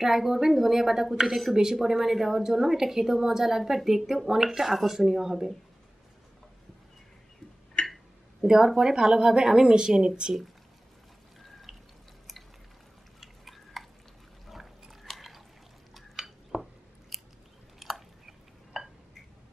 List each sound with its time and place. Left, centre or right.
0.0 s a woman's voice: centre
7.8 s a sound: centre
8.6 s a woman's voice: centre
11.7 s drip: centre
13.2 s chewing: centre
14.5 s drip: centre
15.9 s a sound: centre
17.1 s scissors: centre
17.7 s a sound: centre